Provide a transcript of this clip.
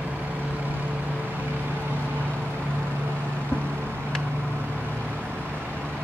(no speech)